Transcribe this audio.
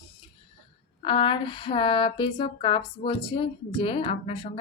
R page of cups বলছে যে আপনার সঙ্গে।